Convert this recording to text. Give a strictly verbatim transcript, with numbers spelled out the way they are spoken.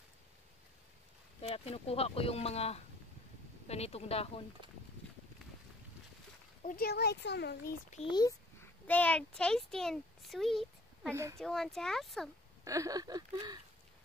Kaya kinukuha ko yung mga ganitong dahon. Would you like some of these peas? They are tasty and sweet. Why don't you want to have some?